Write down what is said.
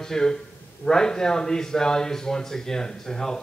To write down these values once again to help.